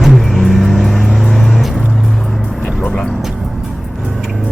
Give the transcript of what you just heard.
แอบรถละ